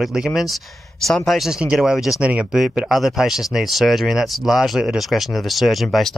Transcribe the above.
Ligaments. Some patients can get away with just needing a boot, but other patients need surgery, and that's largely at the discretion of the surgeon based